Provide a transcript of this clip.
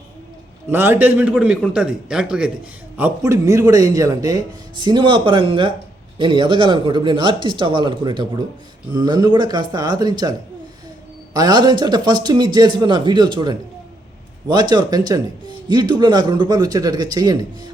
నా అడ్వర్టైజ్మెంట్ కూడా మీకు ఉంటుంది యాక్టర్కి అయితే. అప్పుడు మీరు కూడా ఏం చేయాలంటే, సినిమా పరంగా నేను ఎదగాలనుకునేటప్పుడు, నేను ఆర్టిస్ట్ అవ్వాలనుకునేటప్పుడు నన్ను కూడా కాస్త ఆదరించాలి. ఆ ఆదరించాలంటే ఫస్ట్ మీరు చేయాల్సిన నా వీడియోలు చూడండి, వాచ్ అవర్ పెంచండి, యూట్యూబ్లో నాకు 2 రూపాయలు వచ్చేటట్టుగా చేయండి.